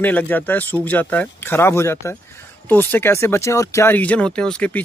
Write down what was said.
लग जाता है, सूख जाता है, ख़राब हो जाता है। तो उससे कैसे बचें और क्या रीज़न होते हैं उसके पीछे।